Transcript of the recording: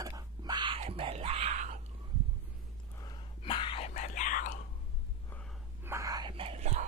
Marmelade. Marmelade. Marmelade.